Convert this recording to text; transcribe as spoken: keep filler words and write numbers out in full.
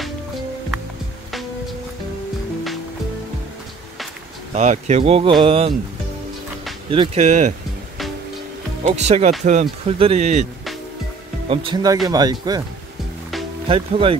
아, 계곡은 이렇게 억새 같은 풀들이 엄청나게 많이 있고요. 파이프가